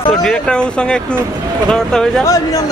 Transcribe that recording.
তো ডিরেক্টর বাবুর সঙ্গে একটু কথাবার্তা হয়ে যায়।